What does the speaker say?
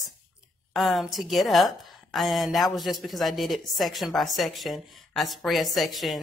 To get up, and that was just because I did it section by section. I spray a section.